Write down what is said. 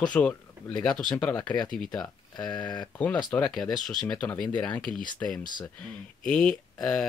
Legato sempre alla creatività, con la storia che adesso si mettono a vendere anche gli stems e